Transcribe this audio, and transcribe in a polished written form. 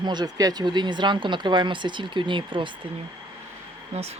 Може, в 5 годині зранку накриваємося тільки однією простиню. У нас.